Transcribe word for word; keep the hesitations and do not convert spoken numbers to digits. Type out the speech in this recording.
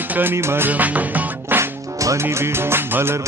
கனிமரம் பனிவிழும் மலர்.